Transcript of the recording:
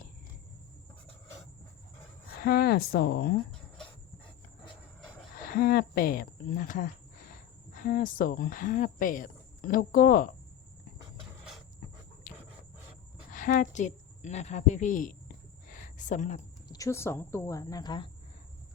52 58นะคะ52 58แล้วก็57นะคะพี่ๆสำหรับชุด2ตัวนะคะ